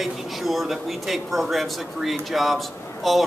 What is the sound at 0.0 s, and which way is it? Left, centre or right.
Speech, centre.